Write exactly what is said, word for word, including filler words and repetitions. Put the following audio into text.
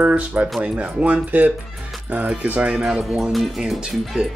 First by playing that one pip, because uh, I am out of one and two pip.